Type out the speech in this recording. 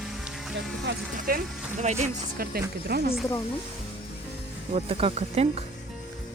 Так, показую картинку. Давай дивимося з картинки дрона. З дроном. Вот така картинка.